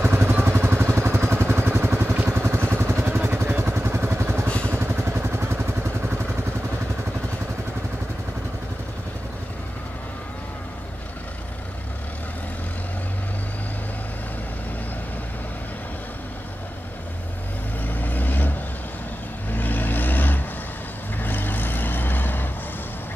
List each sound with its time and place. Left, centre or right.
0.0 s vehicle: right
4.5 s vehicle: centre
4.7 s vehicle: right
17.8 s vehicle: left
19.5 s vehicle: left